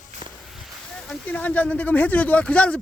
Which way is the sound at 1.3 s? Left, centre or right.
Centre.